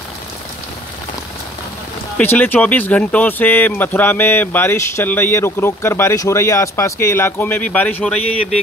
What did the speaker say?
पिछले 24 घंटों से मथुरा में बारिश चल रही है, रुक रुक कर बारिश हो रही है। आसपास के इलाकों में भी बारिश हो रही है। ये।